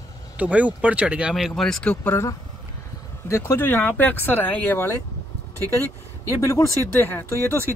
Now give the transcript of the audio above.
तो भाई ऊपर चढ़ गया मैं एक बार इसके ऊपर है ना। देखो जो यहाँ पे अक्षर है ये वाले, ठीक है जी, ये बिल्कुल सीधे हैं, तो ये तो सीधे।